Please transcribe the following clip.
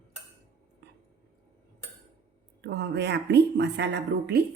તો હવે આપણી મસાલા બ્રોકલી.